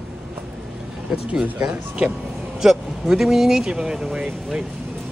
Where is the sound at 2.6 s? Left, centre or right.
Centre.